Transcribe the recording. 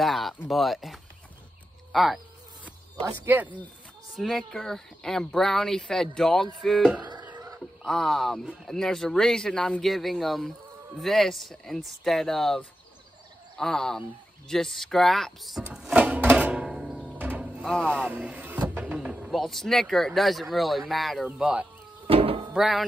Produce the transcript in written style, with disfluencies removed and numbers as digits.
That, but all right, let's get Snicker and Brownie fed dog food. And there's a reason I'm giving them this instead of just scraps. Well, Snicker, it doesn't really matter, but Brownie.